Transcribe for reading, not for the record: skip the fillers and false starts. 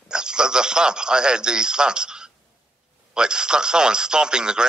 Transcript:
The thump. I had these thumps, like someone stomping the ground.